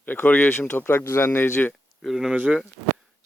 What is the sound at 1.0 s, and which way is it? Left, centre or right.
Speech, left.